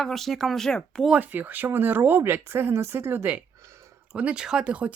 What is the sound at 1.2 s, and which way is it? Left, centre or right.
A woman's voice, right.